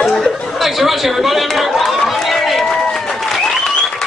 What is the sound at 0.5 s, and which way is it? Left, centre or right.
Speech, centre.